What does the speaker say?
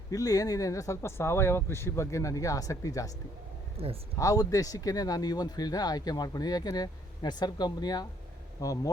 ಇಲ್ಲಿ ಏನಿದೆ ಅಂದರೆ, ಸ್ವಲ್ಪ ಸಾವಯವ ಕೃಷಿ ಬಗ್ಗೆ ನನಗೆ ಆಸಕ್ತಿ ಜಾಸ್ತಿ. ಆ ಉದ್ದೇಶಕ್ಕೇ ನಾನು ಈ ಒಂದು ಫೀಲ್ಡ್ನ ಆಯ್ಕೆ ಮಾಡ್ಕೊಂಡಿದ್ದೀನಿ. ಯಾಕೆಂದರೆ ನೆಟ್ಸರ್ಫ್ ಕಂಪ್ನಿಯ.